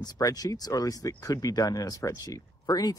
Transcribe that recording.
Spreadsheets, or at least it could be done in a spreadsheet. For any